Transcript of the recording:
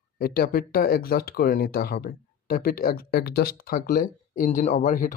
এই ট্যাপিটটা অ্যাডজাস্ট করে নিতে হবে। ট্যাপিট অ্যাডজাস্ট থাকলে ইঞ্জিন ওভারহিট।